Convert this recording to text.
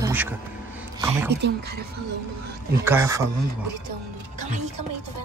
Busca. Calma aí, calma. E tem um cara falando lá. Um cara falando, ó. Gritando. Calma aí, calma aí, tu vai.